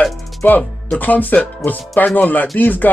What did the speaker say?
Bruv, the concept was bang on. Like, these guys.